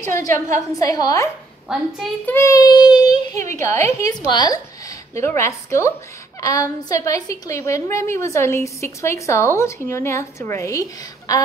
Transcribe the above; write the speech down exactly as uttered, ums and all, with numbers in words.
Do you want to jump up and say hi? One, two, three. Here we go. Here's one little rascal. Um, so basically, when Remy was only six weeks old, and you're now three, um,